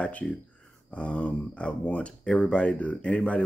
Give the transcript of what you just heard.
You. I want anybody.